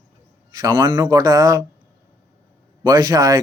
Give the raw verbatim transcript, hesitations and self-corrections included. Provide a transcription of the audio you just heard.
সামান্য কটা পয়সা আয়।